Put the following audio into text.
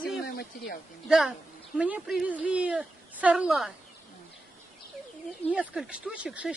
Материал. Да, мне привезли с Орла несколько штучек, 6.